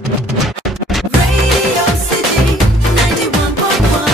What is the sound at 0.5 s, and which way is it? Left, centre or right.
Music, centre.